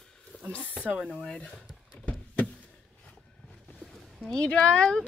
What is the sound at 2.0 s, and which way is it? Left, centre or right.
Power windows, left.